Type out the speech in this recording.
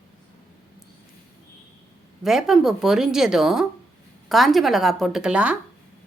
வேப்பம்பூ பொரிஞ்சதும் காஞ்ச மிளகா போட்டுக்கலாம்.